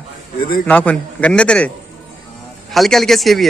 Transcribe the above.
ये देख। नाखून गंदे तेरे, हल्के हल्के इसके भी है।